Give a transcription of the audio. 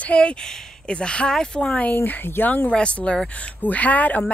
Is a high-flying young wrestler who had a